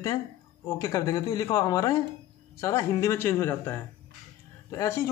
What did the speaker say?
हैं, ओके कर देंगे, तो ये लिखा हुआ हमारा सारा हिंदी में चेंज हो जाता है। तो ऐसे ही।